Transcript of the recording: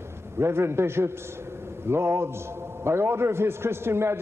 Reverend Bishops, Lords, by order of His Christian Majesty.